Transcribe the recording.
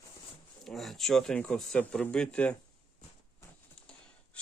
Чотенько все прибите.